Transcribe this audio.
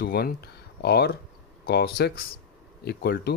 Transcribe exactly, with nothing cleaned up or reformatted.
To one और cos x equal to.